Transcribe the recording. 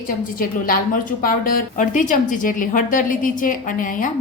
ચમચી જેટલું લાલ મરચું પાવડર, અડધી ચમચી જેટલી હળદર લીધી છે અને અહીંયા.